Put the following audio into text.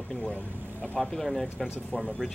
World, a popular and inexpensive form of rich.